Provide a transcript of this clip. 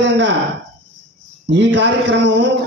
విధంగా ఈ కార్యక్రమం.